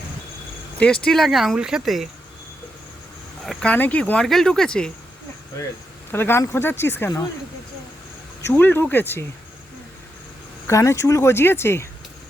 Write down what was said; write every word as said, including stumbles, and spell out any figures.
Tasty লাগে আঙুল খেতে। আর কানে কি গোয়ারগেল ঢুকেছে? তাহলে গান খোঁজাচ্ছিস কেন? চুল ঢুকেছে কানে, চুল গজিয়েছে।